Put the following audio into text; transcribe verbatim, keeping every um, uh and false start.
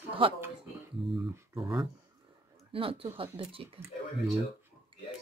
Hot. Mm, all right. Not too hot, the chicken. No.